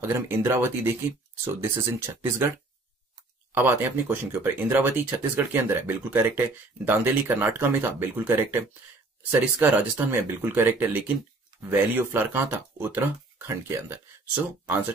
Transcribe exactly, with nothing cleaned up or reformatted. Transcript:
अगर हम इंद्रावती देखें, so this is in Chhattisgarh. अब आते हैं अपने क्वेश्चन के ऊपर। इंद्रावती छत्तीसगढ़ के अंदर है, बिल्कुल करेक्ट है। दांदेली कर्नाटका में था, बिल्कुल करेक्ट है। सरिस्का राजस्थान में है, बिल्कुल करेक्ट है। लेकिन valley of flower कहां था? उत्तराखंड के अंदर। So answer.